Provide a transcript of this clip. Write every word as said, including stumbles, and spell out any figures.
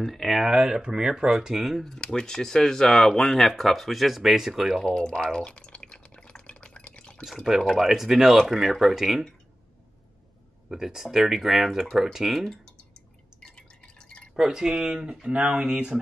Add a Premier Protein, which it says uh, one and a half cups, which is basically a whole bottle. Just gonna put a whole bottle. It's vanilla Premier Protein with its thirty grams of protein. Protein, and now we need some